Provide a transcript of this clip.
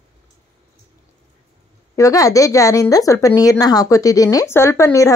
ಇವಾಗ ಅದೇ ಜಾರಿಂದ ಸ್ವಲ್ಪ ನೀರನ್ನ ಹಾಕೋತಿದ್ದೀನಿ. ಸ್ವಲ್ಪ ನೀರು.